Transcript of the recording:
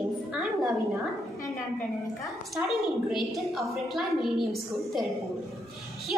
I'm Navina. And I'm Pranavika. Studying in grade 10 of Frontline Millennium School, Tirupur. Here